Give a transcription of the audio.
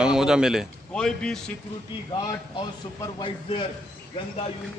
मोजा मेले। कोई भी सिक्योरिटी गार्ड और सुपरवाइजर गंदा।